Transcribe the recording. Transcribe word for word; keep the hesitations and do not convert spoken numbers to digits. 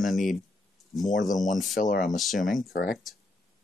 Gonna need more than one filler, I'm assuming, correct?